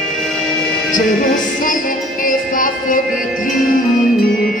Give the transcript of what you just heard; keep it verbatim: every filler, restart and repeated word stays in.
Jerusalem, if I forget you.